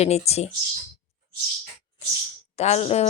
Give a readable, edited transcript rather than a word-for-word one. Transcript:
নিচ্ছি। তাহলে।